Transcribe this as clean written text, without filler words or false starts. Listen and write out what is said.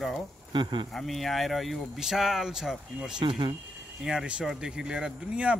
हो। हामी यहाँ आएर यो विशाल छ युनिभर्सिटी, यहाँ रिसर्चदेखि लिएर दुनियाँ।